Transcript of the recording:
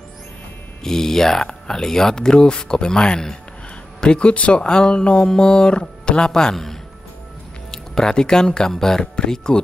Iya, Elliott Grove Coffee Mine. Berikut soal nomor 8. Perhatikan gambar berikut.